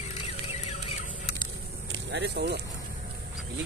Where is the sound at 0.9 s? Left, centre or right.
Left.